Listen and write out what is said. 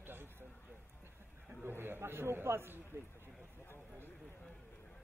Marchez au pas, s'il vous plaît.